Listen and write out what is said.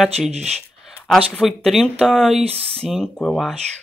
Acho que foi 35, eu acho.